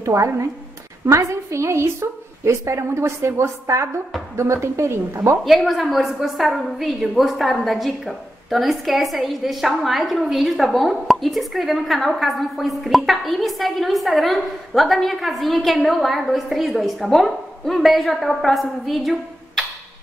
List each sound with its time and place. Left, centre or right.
0.0 s a woman's voice: right
5.4 s a woman's voice: centre